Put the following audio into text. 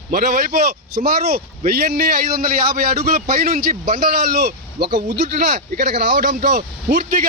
మరోవైపు సుమారు 1550 అడుగుల పైనుంచి బండరాళ్ళు ఒక ఉదుటున ఇక్కడికి రావడంతో పూర్తిగా.